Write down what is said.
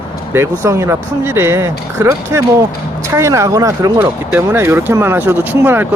내구성이나 품질에 그렇게 뭐 차이 나거나 그런 건 없기 때문에 이렇게만 하셔도 충분할 것.